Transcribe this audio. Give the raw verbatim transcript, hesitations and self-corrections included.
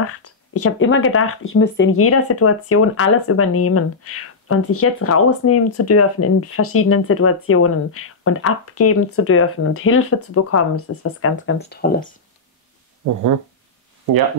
Ich habe immer gedacht, ich müsste in jeder Situation alles übernehmen. Und sich jetzt rausnehmen zu dürfen in verschiedenen Situationen und abgeben zu dürfen und Hilfe zu bekommen, das ist was ganz, ganz Tolles. Mhm. Ja.